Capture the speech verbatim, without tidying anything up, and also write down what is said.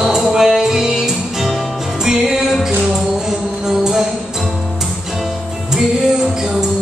Away, we're going away. We're going.